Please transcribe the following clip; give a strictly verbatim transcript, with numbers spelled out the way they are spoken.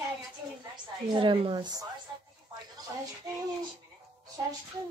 Yaramaz. Şaşkın. Şaşkın.